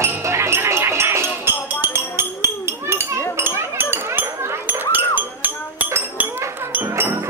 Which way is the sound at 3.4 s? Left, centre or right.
Right.